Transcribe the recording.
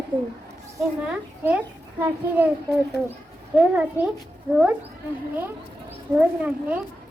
હતું. એમાં એક હાથી રહેતો હતો. એ હાથી રોજ નાહીને રોજ નાહીને.